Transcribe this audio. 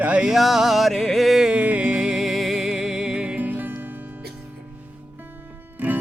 রে।